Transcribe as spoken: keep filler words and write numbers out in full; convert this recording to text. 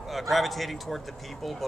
Uh, gravitating toward the people, but.